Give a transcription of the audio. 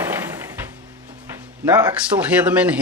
No, I can still hear them in